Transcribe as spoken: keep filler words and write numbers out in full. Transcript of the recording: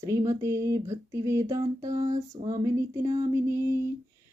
శ్రీమతే భక్తివేదాంత స్వామినితి నామినే.